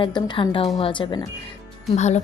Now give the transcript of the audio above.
একদম ঠান্ডাও হওয়া যাবে না। ভালো।